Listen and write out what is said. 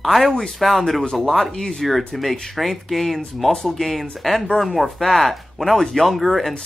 I always found that it was a lot easier to make strength gains, muscle gains, and burn more fat when I was younger and